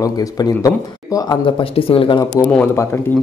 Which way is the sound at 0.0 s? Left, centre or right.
Left.